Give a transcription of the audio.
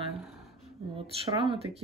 Вот, шрамы такие.